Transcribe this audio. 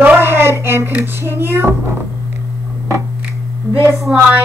Go ahead and continue this line.